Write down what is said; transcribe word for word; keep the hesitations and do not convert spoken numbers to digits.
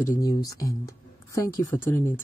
The news end. Thank you for tuning in.